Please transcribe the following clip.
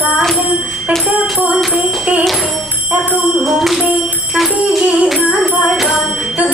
കാലം പെട്ടപ്പോൾ പെട്ടേ മുമ്പേ നദിയെ ഞാൻ வாழ்വാൻ.